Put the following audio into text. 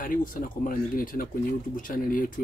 Karibu sana kwa mara nyingine tena kwenye YouTube channel yetu.